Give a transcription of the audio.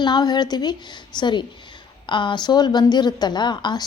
ನಾವು ಹೇಳ್ತೀವಿ, ಸರಿ, ಸೋಲ್ ಬಂದಿರುತ್ತಲ್ಲ ಆ.